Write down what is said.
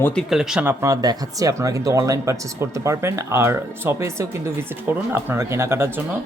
মতির কালেকশন আপনারা দেখাচ্ছি, আপনারা কিন্তু অনলাইন পারচেস করতে পারবেন। আর শপে এসেও কিন্তু ভিজিট করুন আপনারা কেনাকাটার জন্য।